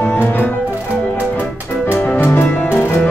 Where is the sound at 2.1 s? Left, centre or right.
Left.